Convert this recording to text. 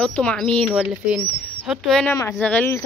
احطه مع مين ولا فين؟ احطه هنا مع زغاليل.